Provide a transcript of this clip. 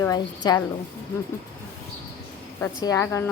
કહેવાય ચાલુ. પછી આગળનો.